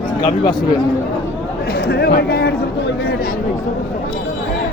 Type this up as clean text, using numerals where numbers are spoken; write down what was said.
গাভী বাছুরের।